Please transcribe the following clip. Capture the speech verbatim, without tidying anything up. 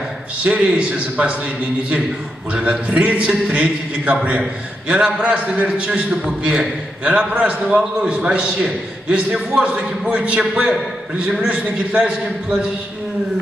Все рейсы за последнюю неделю уже на тридцать третье декабря. Я напрасно верчусь на пупе, я напрасно волнуюсь вообще. Если в воздухе будет ЧП, приземлюсь на китайском плаще.